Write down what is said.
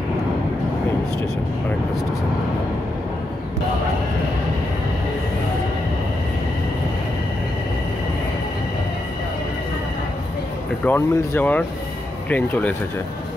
এই স্টেশন, আরেকটা স্টেশন। ডন মিলস যাওয়ার ট্রেন চলে এসেছে।